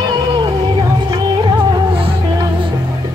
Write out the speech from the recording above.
রঙে রসে।